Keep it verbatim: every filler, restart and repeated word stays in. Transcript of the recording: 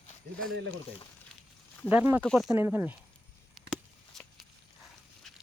ಧರ್ಮಕ್ಕೆ ಕೊಡ್ತಾನೆ ಬನ್ನಿ.